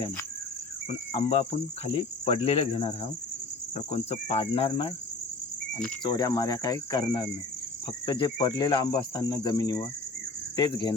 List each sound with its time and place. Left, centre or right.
0.9 s cricket: centre
6.0 s cricket: centre